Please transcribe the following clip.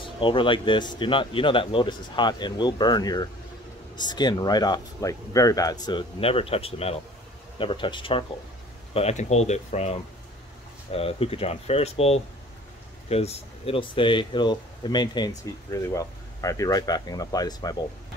Over like this. Do not, you know that lotus is hot and will burn your skin right off, like very bad. So never touch the metal, never touch charcoal. But I can hold it from Hookah John Ferris bowl because it'll stay, it maintains heat really well. All right, be right back. I'm gonna apply this to my bowl.